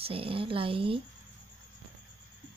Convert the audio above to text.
Sẽ lấy.